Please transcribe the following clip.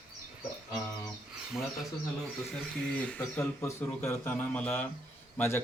आता मुळात असं झालं होतं सर की प्रकल्प सुरू करताना मला माझ्या.